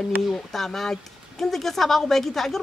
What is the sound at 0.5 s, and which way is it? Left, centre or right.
A woman's voice, centre.